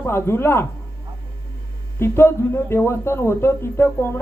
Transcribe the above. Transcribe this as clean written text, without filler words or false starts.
बाजूला तिथं जुनं देवस्थान होतं, तिथं कोंबडा.